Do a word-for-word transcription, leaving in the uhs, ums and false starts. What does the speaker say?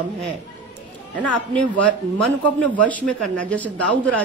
है, है ना, अपने मन को अपने वश में करना। जैसे दाऊद राजा।